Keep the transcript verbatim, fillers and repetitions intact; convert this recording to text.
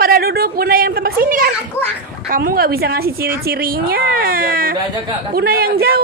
Pada duduk, Bunda yang tebak sini kan. Kamu nggak bisa ngasih ciri-cirinya. Bunda aja, Kak. Bunda yang jauh.